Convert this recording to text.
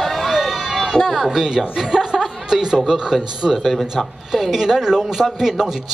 那我跟你讲，这一首歌很适合在这边唱。对，因为咱农产品拢是。